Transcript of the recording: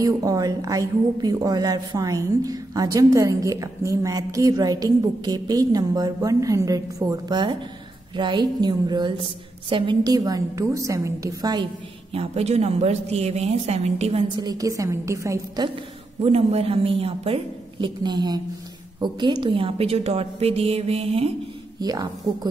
You all, I hope you all are fine. आज हम करेंगे अपनी मैथ की राइटिंग बुक के पेज नंबर 104 पर right numerals 71 to 75। यहाँ पर जो नंबर्स दिए हुए हैं 71 से लेके 75 तक, वो नंबर हमें यहाँ पर लिखने हैं। ओके, तो यहाँ पे जो डॉट पे दिए हुए हैं ये आपको खुद।